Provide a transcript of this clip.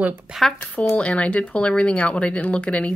Packed full, and I did pull everything out, but I didn't look at anything.